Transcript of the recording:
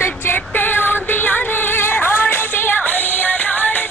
चेते आउंदियां ने।